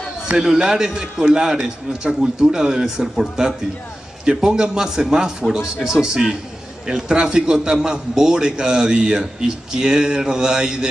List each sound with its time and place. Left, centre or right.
0.3 s a man's voice: centre